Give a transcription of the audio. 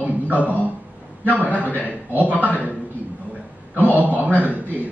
我唔應該講，因為咧佢哋係，我覺得佢哋會見唔到嘅。咁我講咧，佢哋即係。